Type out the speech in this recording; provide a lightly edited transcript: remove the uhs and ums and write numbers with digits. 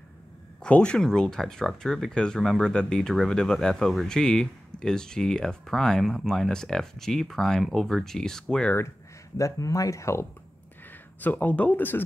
quotient rule type structure, because remember that the derivative of f over g is gf prime minus fg prime over g squared. That might help. So although this is